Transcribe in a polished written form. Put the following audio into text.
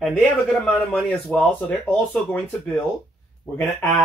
And they have a good amount of money as well, so they're also going to build. We're going to